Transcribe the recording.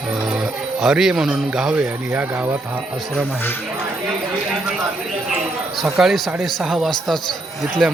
आर्य म्हणून गाव आहे आणि या गावात हा आश्रम आहे. सकाळी 6:30 वाजताच इथल्या.